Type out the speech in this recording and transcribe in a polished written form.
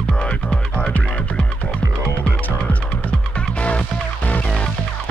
I dream of her all the time.